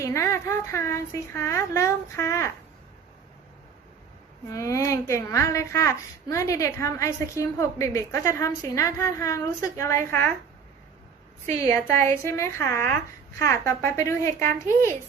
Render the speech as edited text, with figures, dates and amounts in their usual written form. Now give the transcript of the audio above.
หน้าท่าทางสิคะ เริ่มค่ะ นี่เก่งมากเลยค่ะ เมื่อเด็กๆทำไอศครีมหกเด็ก ๆ ก็จะทำสีหน้าท่าทางรู้สึกอะไรคะ เสียใจใช่ไหมคะ ค่ะ ต่อไปไปดูเหตุการณ์ที่